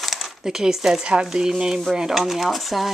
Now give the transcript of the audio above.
The case does have the name brand on the outside.